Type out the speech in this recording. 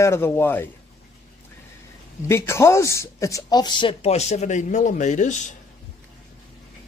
Out of the way. Because it's offset by 17 millimeters,